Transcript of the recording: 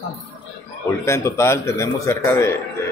Ahorita en total tenemos cerca de